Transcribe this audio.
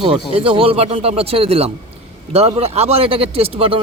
এই যে হোল বাটনটা আমরা ছেড়ে দিলাম, দেওয়ার পরে আবার এটাকে টেস্ট বাটন।